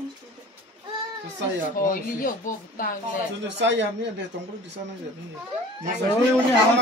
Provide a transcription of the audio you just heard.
Saya. Soi liyo bo tang le. Saya ni ada tongkru di sana ya ni.